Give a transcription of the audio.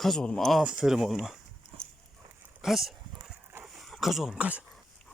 Kaz oğlum. Aferin oğluma. Kaz. Kaz oğlum kaz.